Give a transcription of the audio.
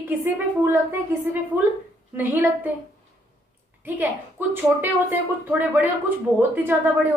किसी पे फूल लगते हैं, किसी पे फूल नहीं लगते, ठीक है। कुछ छोटे होते हैं, कुछ थोड़े बड़े और कुछ बहुत ही ज्यादा बड़े।